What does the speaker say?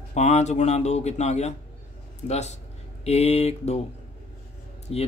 5 गुणा 2 कितना आ गया 10, 1 2, ये।